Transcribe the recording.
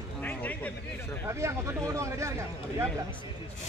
ரவி அங்க தொட்டு ஓடுவாங்க, ரெடியா இருங்க. அந்த கேப்ல.